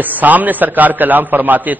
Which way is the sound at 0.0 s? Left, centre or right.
Right.